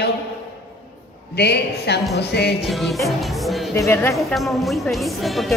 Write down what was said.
De San José de Chiquitos. De verdad que estamos muy felices porque